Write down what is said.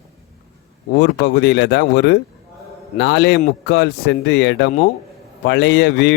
ஊர் பகுதியில் தான் ஒரு 4.75 சென்ட் இடமும் பழைய வீடு.